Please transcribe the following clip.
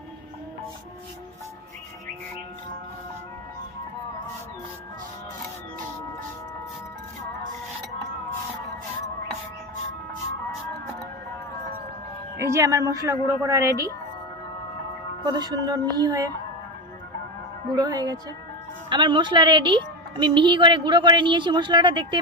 এই যে আমার মশলা গুঁড়ো করা রেডি, কত সুন্দর মিহি হয়ে গুঁড়ো হয়ে গেছে। আমার মশলা রেডি, আমি মিহি করে গুঁড়ো করে নিয়েছি মশলাটা, দেখতে।